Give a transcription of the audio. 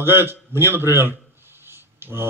Помогает мне, например,